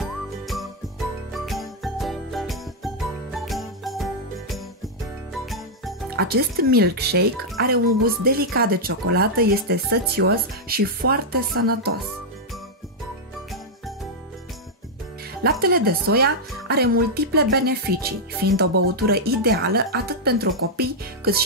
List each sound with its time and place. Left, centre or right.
0.0 s jingle: centre
5.3 s jingle bell: centre
6.1 s speech: right
15.6 s speech: right